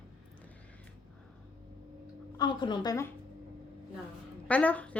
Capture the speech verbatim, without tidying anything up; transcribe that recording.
เอาขนมไปไหม No. ไปเร็วเดี๋ยว